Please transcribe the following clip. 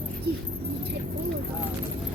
You take all of them.